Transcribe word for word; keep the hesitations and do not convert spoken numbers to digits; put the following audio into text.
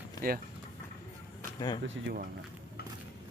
Ya. Nah. Terus si Jumana.